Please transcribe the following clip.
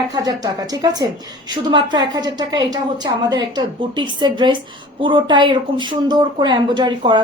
1000 টাকা, ঠিক আছে? শুধুমাত্র 1000 টাকা। এটা হচ্ছে আমাদের একটা বুটিক্সের ড্রেস, পুরোটাই এরকম সুন্দর করে এমব্রয়ডারি করা।